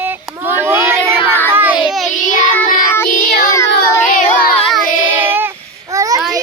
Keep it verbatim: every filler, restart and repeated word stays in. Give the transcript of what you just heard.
মনের মাঝে পিয়া নাকি অন্য কেউ আছে।